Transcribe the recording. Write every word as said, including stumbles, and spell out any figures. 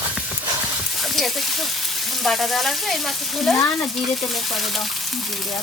ঠিক আছে, কিছু বাটা দেওয়া লাগবে এই মাছের ঝোলে? না না, জিরে তেলের পরে দাও, জিরে।